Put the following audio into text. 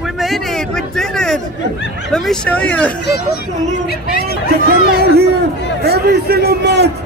We made it. We did it. Let me show you. To come out here every single month.